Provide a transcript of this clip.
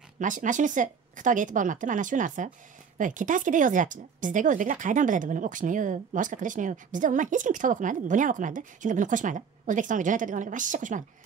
Mana shunisi Xitoyga yetib bormabdi, mana shu narsa. Voy, китайский da yozilyapti. Bizdagi o'zbeklar qaydan biladi buni o'qishni-yu, boshqa qilishni-yu. Bizda umuman hech kim kitob o'qimadi, buni ham o'qimadi. Shunga buni qo'shmadi. O'zbekistonga jo'natadiganiga вообще qo'shmadi.